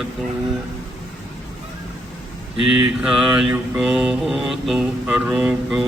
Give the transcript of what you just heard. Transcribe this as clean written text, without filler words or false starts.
ตุ ทีฆายุโก โหตุ อโรโค